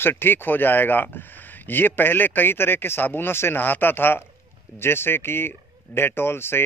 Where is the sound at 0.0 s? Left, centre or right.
Left.